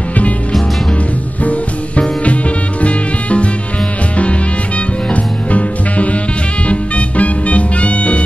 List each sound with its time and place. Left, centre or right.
2.8 s music: left
5.1 s music: left